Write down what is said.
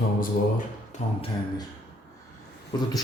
Otağımız var, tam təmir. Burada duş.